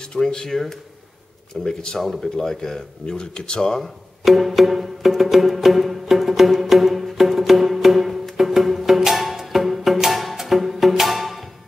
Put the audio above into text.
Strings here and make it sound a bit like a muted guitar.